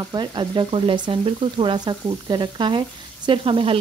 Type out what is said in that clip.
पर अदरक और लहसुन बिल्कुल थोड़ा सा कूट कर रखा है, सिर्फ हमें।